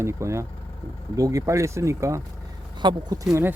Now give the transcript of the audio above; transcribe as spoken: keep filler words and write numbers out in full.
거냐. 녹이 빨리 쓰니까 하부 코팅을 했.